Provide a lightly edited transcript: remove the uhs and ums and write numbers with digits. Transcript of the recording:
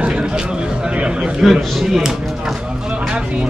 Good shit.